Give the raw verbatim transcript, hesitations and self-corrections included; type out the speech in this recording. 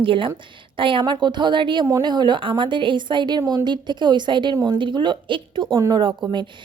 গেলাম, তাই আমার কোথাও দাঁড়িয়ে মনে হলো আমাদের এই সাইডের মন্দির থেকে ওই সাইডের মন্দিরগুলো একটু অন্য রকমের।